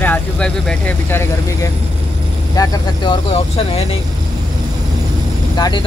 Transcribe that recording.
आसिफ भाई भी बैठे हैं बेचारे गर्मी के, क्या कर सकते हैं, और कोई ऑप्शन है नहीं। गाड़ी तो।